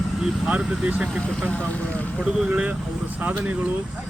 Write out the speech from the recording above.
ಈ ಭಾರತ ದೇಶಕ್ಕೆ ಕೊಟ್ಟಂಥ ಅವರ ಕೊಡುಗೆಗಳೇ, ಅವರ ಸಾಧನೆಗಳು.